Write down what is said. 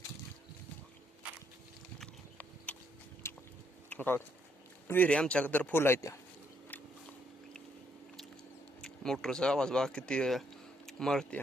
विहिरी आमच्या तर फुल आहे त्या. मोटरचा आवाज बघा किती मळते.